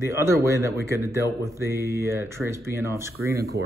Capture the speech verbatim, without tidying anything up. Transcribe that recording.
The other way that we could have dealt with the uh, trace being off screen, of course,